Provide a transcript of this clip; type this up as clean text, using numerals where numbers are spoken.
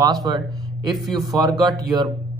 Password. If you forgot your